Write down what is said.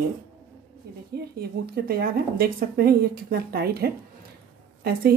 ये देखिए, ये गूँथ के तैयार है। देख सकते हैं ये कितना टाइट है। ऐसे ही।